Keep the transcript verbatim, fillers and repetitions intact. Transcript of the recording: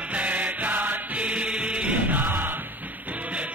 Tekad kita.